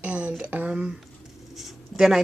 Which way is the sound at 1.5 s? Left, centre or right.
Centre.